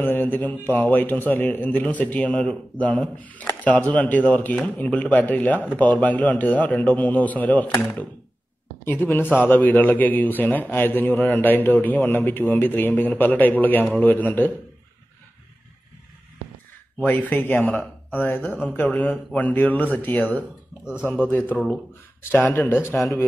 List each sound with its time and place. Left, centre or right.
0.0 s a man's voice: left
8.8 s a man's voice: left
17.0 s a man's voice: left
20.8 s speech: centre
21.2 s a man's voice: left